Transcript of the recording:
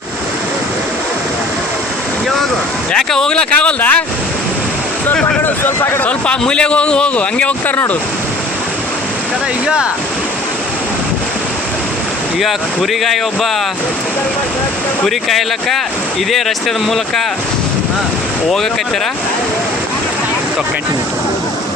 ಯಾಕ ಹೋಗ್ಲಕ್ ಆಗೋಲ್ದಾ? ಸ್ವಲ್ಪ ಮೂಲೆಗೆ ಹೋಗು ಹೋಗು, ಹಂಗೆ ಹೋಗ್ತಾರೆ ನೋಡು. ಈಗ ಕುರಿಗಾಯಿ ಒಬ್ಬ ಕುರಿ ಕಾಯ್ಲಕ್ಕ ಇದೇ ರಸ್ತೆದ ಮೂಲಕ ಹೋಗಕತ್ತಾರ. ಕಂಟಿನ್ಯೂ.